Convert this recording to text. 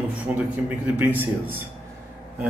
No fundo aqui um brinco de princesa.